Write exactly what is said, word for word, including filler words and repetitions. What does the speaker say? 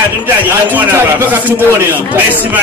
Hatumtaji, mpaka tumuone hapa. Best.